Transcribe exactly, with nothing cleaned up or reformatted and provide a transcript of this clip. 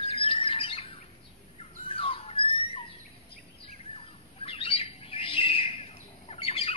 (no speech)